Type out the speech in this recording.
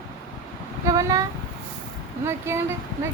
പൊന്നാ നോക്കിയുണ്ട്.